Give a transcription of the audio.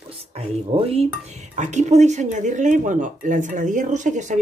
Pues ahí voy. Aquí podéis añadirle, bueno, la ensaladilla rusa ya sabéis.